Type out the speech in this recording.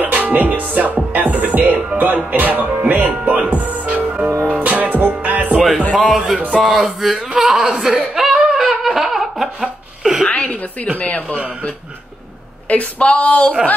Name yourself after a damn gun and have a man bun. Wait, pause it, pause it, pause it. I ain't even see the man bun, but exposed.